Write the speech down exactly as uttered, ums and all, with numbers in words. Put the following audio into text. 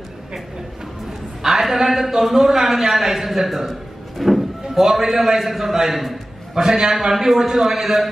ആയിരത്തി തൊള്ളായിരത്തി തൊണ്ണൂറിലാണ് ഞാൻ ലൈസൻസ് എടുത്തത്. Four wheeler licence ഉണ്ടായിരുന്നു. പക്ഷെ ഞാൻ വണ്ടി ഓടിച്ചു തുടങ്ങിയത്.